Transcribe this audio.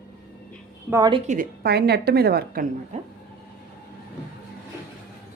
బాడీకి ఇదే పైన నెట్ మీద వర్క్ అనమాట.